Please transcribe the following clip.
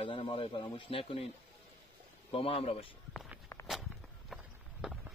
کردن ما را فراموش نکنین. با ما همراه باشید.